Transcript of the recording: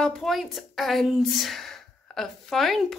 Point and a phone.